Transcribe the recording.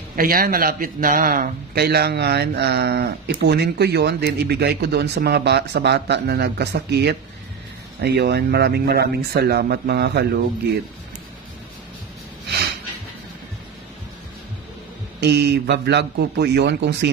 Ayan, malapit na. Kailangan ipunin ko yon, then ibigay ko doon sa mga sa bata na nagkasakit. Ayun, maraming maraming salamat mga kalugit. I-vlog ko po yon kung sino.